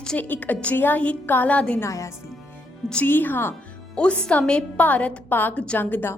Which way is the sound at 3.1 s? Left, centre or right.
Left.